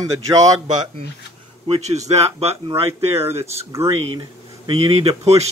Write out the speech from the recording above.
The jog button, which is that button right there that's green, and you need to push